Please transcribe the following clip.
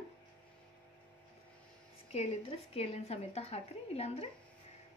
Scale ಇದ್ದರೆ ಸ್ಕೇಲಿನ ಸಮೇತ ಹಾಕ್ರಿ, ಇಲ್ಲಾಂದರೆ.